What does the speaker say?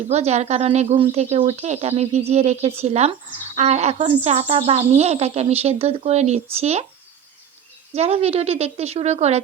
যার কারণে ঘুম থেকে উঠে এটা আমি ভিজিয়ে রেখেছিলাম। আর এখন চাটা বানিয়ে এটাকে আমি সেদ্ধ করে নিচ্ছি। যারা ভিডিওটি দেখতে শুরু করে।